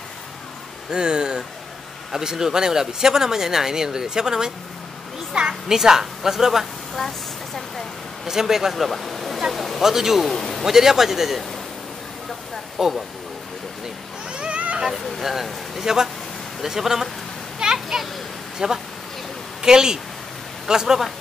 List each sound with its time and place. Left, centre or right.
0.9 s a woman's voice: centre
7.0 s a sound: centre
8.3 s speech: centre
9.8 s speech: centre
10.2 s speech: centre
10.6 s speech: centre
12.7 s speech: centre
14.3 s a sound: right
14.9 s speech: centre
17.7 s children playing: centre
18.6 s speech: centre